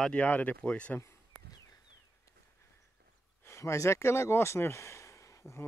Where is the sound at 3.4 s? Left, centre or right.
Left.